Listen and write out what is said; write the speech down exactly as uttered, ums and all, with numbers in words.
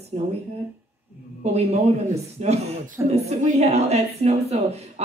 Snow we had? Well, we mowed when the snow, we had all that snow, so.